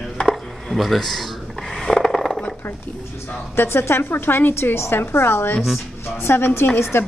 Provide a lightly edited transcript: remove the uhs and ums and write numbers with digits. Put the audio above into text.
What about this? What part? That's a 22 is temporalis. 17 is the